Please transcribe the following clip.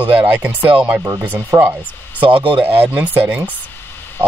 So that I can sell my burgers and fries. So I'll go to admin settings.